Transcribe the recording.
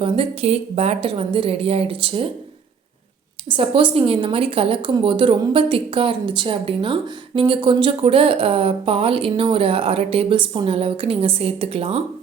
இப்போ வந்து cake batter வந்து ரெடி ஆயிடுச்சு. சப்போஸ் நீங்கள் இந்த மாதிரி கலக்கும்போது ரொம்ப திக்காக இருந்துச்சு அப்படின்னா நீங்கள் கொஞ்சம் கூட பால் இன்னும் ஒரு அரை டேபிள் ஸ்பூன் அளவுக்கு நீங்கள் சேர்த்துக்கலாம்.